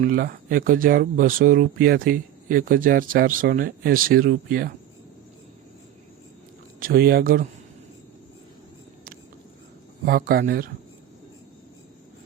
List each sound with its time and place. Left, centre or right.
0.0 s speech: right
6.7 s speech: right
10.1 s speech: right